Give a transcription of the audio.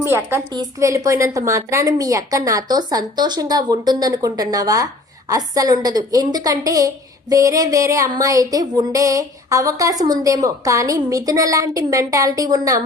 మీ అక్కను తీసుకువెళ్ళిపోయినంత మాత్రాన మీ అక్క నాతో సంతోషంగా ఉంటుందనుకుంటున్నావా? అస్సలు ఉండదు. ఎందుకంటే వేరే వేరే అమ్మాయి అయితే ఉండే అవకాశం ఉందేమో, కానీ మిథున లాంటి మెంటాలిటీ ఉన్న